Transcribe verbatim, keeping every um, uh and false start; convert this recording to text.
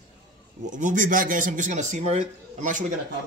We'll be back, guys. I'm just gonna simmer it. I'm actually gonna cover.